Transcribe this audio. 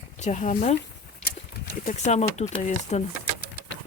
Ciachamy. I tak samo tutaj jest ten.